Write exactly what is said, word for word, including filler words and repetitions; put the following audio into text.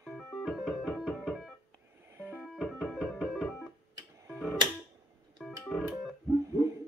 (no speech)